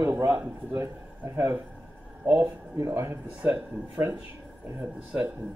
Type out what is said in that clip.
Rotten because I have all, you know, I have the set in French, I have the set in